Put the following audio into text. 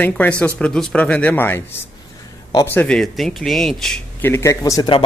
Tem que conhecer os produtos para vender mais. Ó, pra você ver, tem cliente que ele quer que você trabalhe.